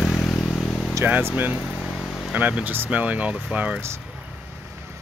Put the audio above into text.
Jasmine, and I've been just smelling all the flowers.